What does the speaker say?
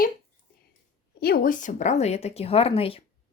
І ось обрала я такий гарний.